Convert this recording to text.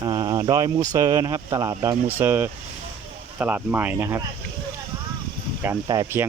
ดอยมูเซอร์นะครับ ตลาดดอยมูเซอร์ ตลาดใหม่นะครับ กันแต่เพียง